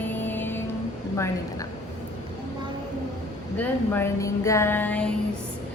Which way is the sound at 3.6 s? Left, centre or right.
Centre.